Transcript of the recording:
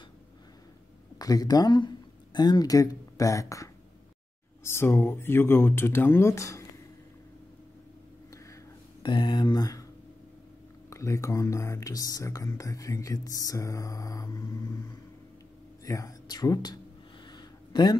Click done and get back. So you go to download, then click on just a second, I think it's yeah, it's root. Then